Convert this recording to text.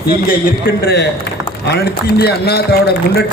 இங்கே இருக்கின்ற அனைத்து இந்திய அண்ணா திராவிட முன்னேற்ற.